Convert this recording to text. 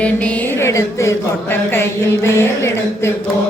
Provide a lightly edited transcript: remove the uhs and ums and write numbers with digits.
நீரெடுத்து கொட்ட கையில் வேலெடுத்து.